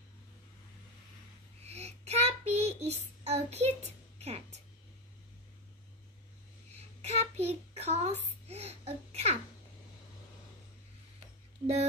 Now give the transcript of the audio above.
Cappy is a cute cat. Cappy calls a cup. The